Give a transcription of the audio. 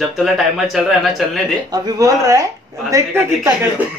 जब तक टाइमर चल रहा है ना, चलने दे। अभी बोल रहा है, देखते कितना करते।